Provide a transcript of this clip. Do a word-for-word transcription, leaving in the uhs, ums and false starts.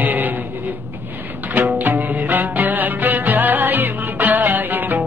خلي رضاك دايم دايم.